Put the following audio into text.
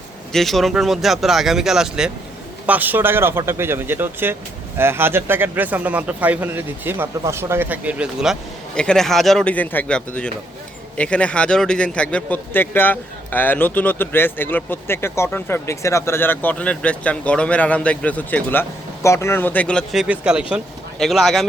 যে শোরুমটার মধ্যে আপনারা আগামীকাল আসলে 500 টাকার অফারটা পেয়ে যাবেন, যেটা হচ্ছে 1000 টাকার ড্রেস আমরা মাত্র 500 দিচ্ছি, মাত্র 500 টাকায় থাকবে এই ড্রেসগুলো। এখানে হাজারো ডিজাইন থাকবে আপনাদের জন্য, এখানে হাজারো ডিজাইন থাকবে, প্রত্যেকটা নতুন নতুন ড্রেস। এগুলোর প্রত্যেকটা কটন ফ্যাব্রিক্সের। আপনারা যারা কটনের ড্রেস চান, গরমের আরামদায়ক ড্রেস হচ্ছে এগুলা কটনের মধ্যে, এগুলো three piece collection. এগুলো আগামী।